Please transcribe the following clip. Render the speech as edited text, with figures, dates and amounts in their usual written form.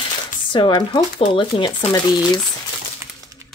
So I'm hopeful looking at some of these.